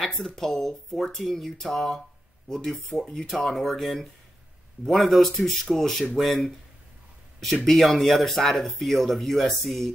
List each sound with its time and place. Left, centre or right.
0.0 s speech: centre
7.6 s speech: centre